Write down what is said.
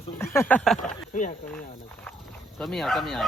कमी या, कमी या. कमी या, कमी या.